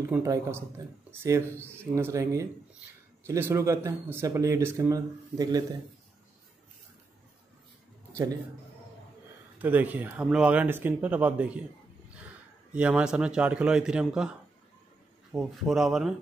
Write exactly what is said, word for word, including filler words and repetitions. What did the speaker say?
बिल्कुल ट्राई कर सकते हैं, सेफ सिग्नल्स रहेंगे ये। चलिए शुरू करते हैं, उससे पहले ये डिस्क्लेमर देख लेते हैं। चलिए तो देखिए हम लोग आ गए हैं स्क्रीन पर। अब आप देखिए ये हमारे सामने चार्ट खुला इथेरियम का four four hour में।